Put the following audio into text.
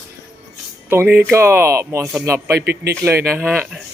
ตรงนี้ก็เหมาะสำหรับไปปิกนิกเลยนะฮะ